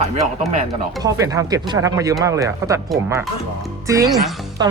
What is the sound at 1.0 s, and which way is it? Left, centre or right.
A man's voice, centre.